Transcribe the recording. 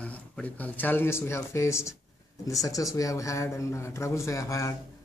What do you call, challenges we have faced, the success we have had, and troubles we have had.